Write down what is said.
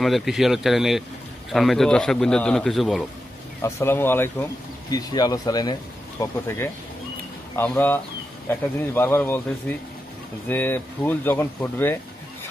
আমাদের কৃষি আলো চ্যানেলের সম্মানিত দর্শকবৃন্দের জন্য কিছু বলো। আসসালামু আলাইকুম। কৃষি আলো চ্যানেলের পক্ষ থেকে আমরা একটা জিনিস বারবার বলতেছি যে ফুল যখন ফুটবে।